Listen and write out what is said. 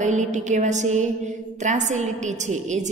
કઈ લીટી કહેવાશે? ત્રાસી લીટી છે. એ જ.